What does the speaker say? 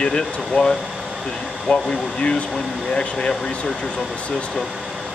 Get it to what we will use when we actually have researchers on the system.